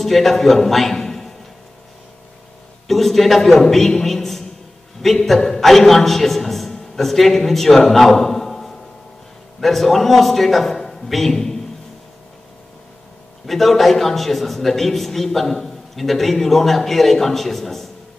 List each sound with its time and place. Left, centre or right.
0.0 s a man's voice: centre
2.9 s a man's voice: centre
13.5 s a man's voice: centre